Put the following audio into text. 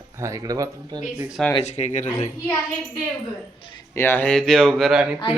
हा, इकडे bathroom, toilet सांगायची काही गरज आहे? ही आहे देवघर. हे आहे देवघर आणि.